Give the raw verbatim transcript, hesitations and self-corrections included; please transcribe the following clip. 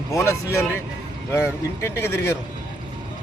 Bonus ఇవ్వండి, ఇంటింటికి తిరిగారు.